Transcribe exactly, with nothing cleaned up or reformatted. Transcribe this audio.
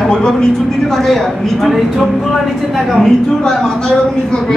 ওইভাবে নিচুর দিকে তাকাইয়া, নিচু মানে চোখগুলো নিচে তাকাও, নিচু মাথা এরকম নিচু।